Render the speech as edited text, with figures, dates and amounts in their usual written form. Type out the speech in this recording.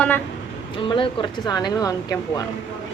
നമ്മൾ കുറച്ച് സാധനങ്ങൾ വാങ്ങിക്കാൻ പോവാണ്.